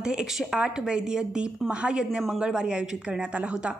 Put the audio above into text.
108 वैद्य दीप महायज्ञ मंगळवारी आयोजित करण्यात आला होता.